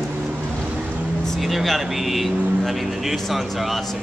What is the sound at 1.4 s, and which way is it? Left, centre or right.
Speech, centre.